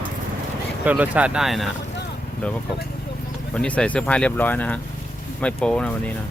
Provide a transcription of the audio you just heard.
เพิ่มรสชาติได้นะ โดยประกบ วันนี้ใส่เสื้อผ้าเรียบร้อยนะฮะ ไม่โป๊นะวันนี้นะ